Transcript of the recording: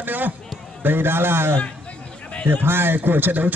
Đây đã là hiệp 2 của trận đấu.